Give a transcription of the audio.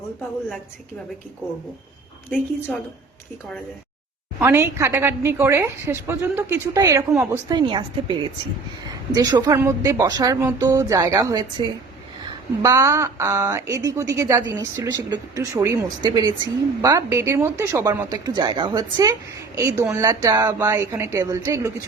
পাগল পাগল লাগছে, কিভাবে কি করব দেখি, চলো কি করা যায়। অনেক খাটাখাটনি করে শেষ পর্যন্ত কিছুটা এরকম অবস্থায় নিয়ে আসতে পেরেছি যে সোফার মধ্যে বসার মতো জায়গা হয়েছে, বা এদিক ওদিকে যা জিনিস ছিল সেগুলো একটু সরিয়ে মুছতে পেরেছি, বা বেডের মধ্যে সবার মতো একটু জায়গা হচ্ছে। এই দোলনাটা বা এখানে টেবিলটা এগুলো কিছু।